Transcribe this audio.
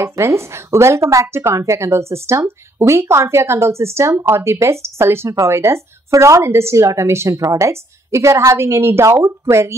Hi friends, welcome back to Confia Control System. We Confia Control System are the best solution providers for all industrial automation products. If you are having any doubt, query,